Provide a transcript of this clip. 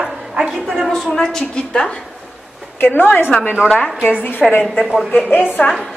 Aquí tenemos una chiquita que no es la menorá, que es diferente, porque esa